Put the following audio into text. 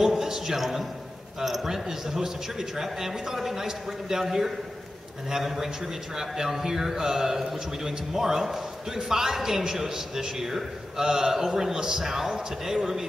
This gentleman, Brent, is the host of Trivia Trap, and we thought it'd be nice to bring him down here and have him bring Trivia Trap down here, which we'll be doing tomorrow. Doing 5 game shows this year over in LaSalle. Today we're going to be